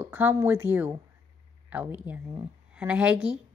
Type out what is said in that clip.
Come with you، أو يعني أنا هاجي.